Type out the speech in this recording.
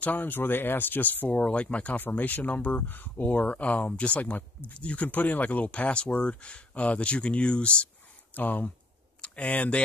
Times where they ask just for like my confirmation number or just like you can put in like a little password that you can use. And they